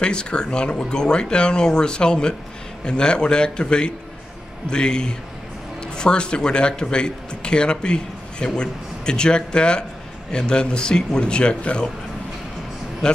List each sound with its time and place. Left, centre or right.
0.0 s speech: centre
13.0 s speech: centre